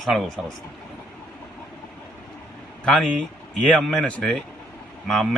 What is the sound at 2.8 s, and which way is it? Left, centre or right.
A man's voice, centre.